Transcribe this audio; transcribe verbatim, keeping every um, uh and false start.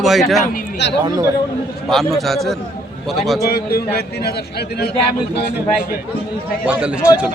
ভাই এটা বান্ন চাচ্ছেন, কত পাচ্ছেন? পঁয়তাল্লিশ ছেচল্লিশ।